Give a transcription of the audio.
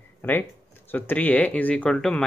right? So 3a is equal to